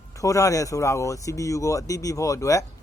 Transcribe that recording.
ထိုးထားတယ်ဆိုတာကို CPU ကိုအသိပေးဖို့အတွက်။